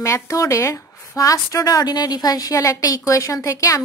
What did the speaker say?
মেথডের first order ordinary differential একটা equation থেকে আমি।